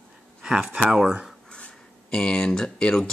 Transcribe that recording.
Half power, and it'll